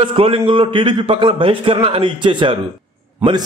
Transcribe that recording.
స్క్రోలింగుల్లో TDP పక్కన బహిష్కరణ అని ఇచ్చేశారు. మరి.